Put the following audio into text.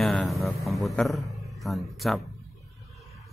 Ke komputer tancap.